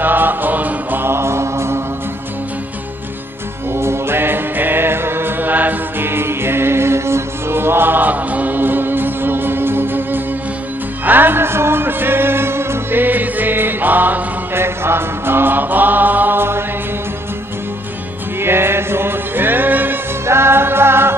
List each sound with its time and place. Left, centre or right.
0.0 s music: right
1.0 s mantra: right
3.7 s music: right
14.6 s chant: right
18.4 s music: right
20.2 s music: right